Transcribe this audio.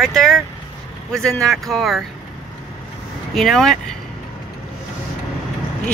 Right there was in that car. You know what? You